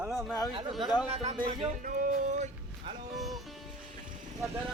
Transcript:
હાલો, અમે આવી, તમે જાઓ, તમે બેસી જાઓ. હાલો.